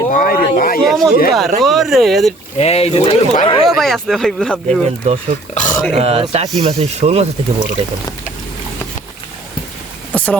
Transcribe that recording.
চমৎকার, ওরে এই যে ও ভাই আসতে ভাই। দেখেন দর্শক, টাকি মাছের শোল মাছের থেকে বড় দেখেন। আসসালামু।